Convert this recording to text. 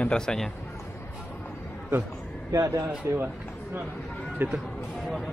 Rasanya. Tuh, ya ada dewa. Itu.